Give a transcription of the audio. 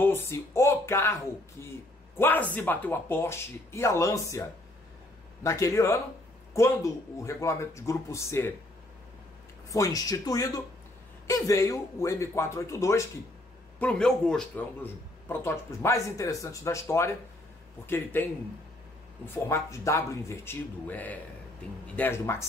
Tornou-se o carro que quase bateu a Porsche e a Lancia naquele ano, quando o regulamento de Grupo C foi instituído, e veio o M482, que, para o meu gosto, é um dos protótipos mais interessantes da história, porque ele tem um formato de W invertido, tem ideias do Max.